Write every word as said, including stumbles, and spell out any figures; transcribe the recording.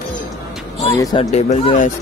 और ये sir table जो है।